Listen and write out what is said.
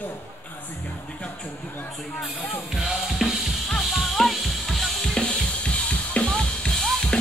อาสยามนะครับชมเพื่อความสวยงามครับชมครับ